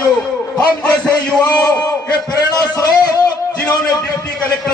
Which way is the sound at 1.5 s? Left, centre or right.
Left.